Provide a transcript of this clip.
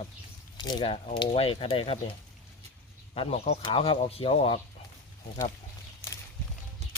นี่ก็เอาไว้ครับได้ครับนี่ ตัดหมอกขาวๆครับเอาเขียวออก นี่ครับ